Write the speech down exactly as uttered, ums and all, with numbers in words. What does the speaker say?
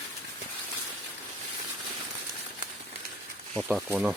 Отак воно.